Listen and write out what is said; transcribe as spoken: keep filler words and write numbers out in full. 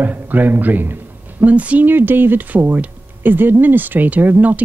Graham Greene. Monsignor David Ford is the administrator of Nottingham.